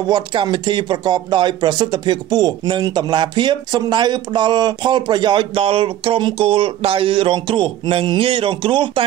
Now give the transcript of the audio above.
វត្តកម្មវិធីប្រកបដោយប្រសិទ្ធភាពខ្ពស់និងតម្លាភាព សម្ដៅផ្ដល់ផលប្រយោជន៍ដល់ក្រុមគោលដៅរងគ្រោះនិងងាយរងគ្រោះ។